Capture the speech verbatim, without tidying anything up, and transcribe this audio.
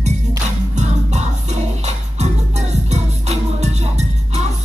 I'm bossy. I'm the first girl to screw on the track. I